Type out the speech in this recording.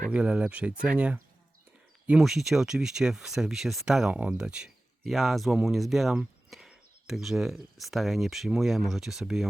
Po wiele lepszej cenie. I musicie oczywiście w serwisie starą oddać. Ja złomu nie zbieram, także starej nie przyjmuję. Możecie sobie ją